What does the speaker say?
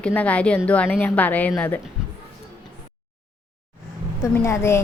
കാര്യം എന്തുവാണ് ഞാൻ പറയുന്നത്. അപ്പം പിന്നെ അത്.